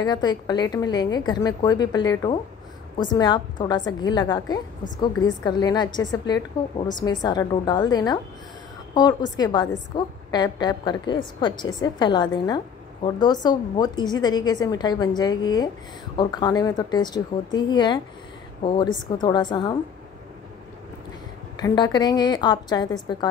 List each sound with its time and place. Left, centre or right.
0.0 s a woman's voice: centre
21.5 s a woman's voice: centre